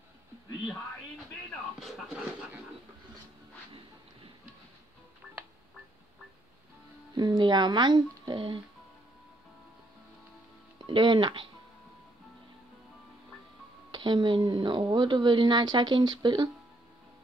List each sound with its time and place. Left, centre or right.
1.8 s speech: centre
7.2 s speech: right
10.9 s speech: right
13.9 s speech: right